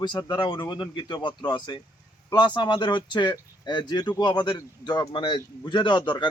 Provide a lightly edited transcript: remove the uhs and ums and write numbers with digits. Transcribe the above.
Officer দ্বারা অনুমোদনকৃত পত্র আছে, প্লাস আমাদের হচ্ছে যেটুকু আমাদের মানে বুঝে দেওয়ার দরকার।